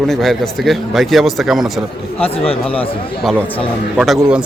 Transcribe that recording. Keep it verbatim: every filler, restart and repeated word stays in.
উনি ভাইয়ের কাছ থেকে। ভাই, কি অবস্থা, কেমন আছেন আপনি? আছি ভাই, ভালো আছি। ভালো আছেন। কটা গরু?